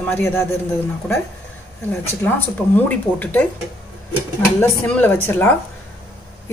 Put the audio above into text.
மாதிரி ஏதாவது இருந்ததுன்னா கூட அதில் வச்சுக்கலாம். ஸோ இப்போ மூடி போட்டுட்டு நல்லா சிம்மில் வச்சிடலாம்.